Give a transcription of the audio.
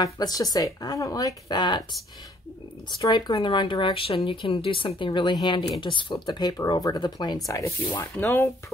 Let's just say, I don't like that stripe going the wrong direction. You can do something really handy and just flip the paper over to the plain side if you want. No